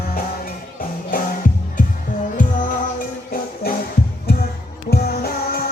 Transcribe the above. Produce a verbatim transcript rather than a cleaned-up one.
อันตรายขจัดขัดขวาง